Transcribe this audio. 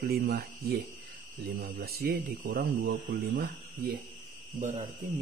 5Y. 15Y dikurang 25Y. Berarti